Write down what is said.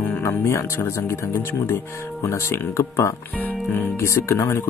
Name an·chingara janggi tanggenchimode una seng·gipa gisik gnanganiko.